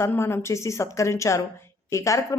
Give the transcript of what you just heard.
సన్మానం చేసి సత్కరించారు. ఈ కార్యక్రమం.